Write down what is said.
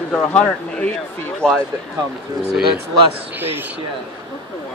These are 108 feet wide that come through, so that's less space yet.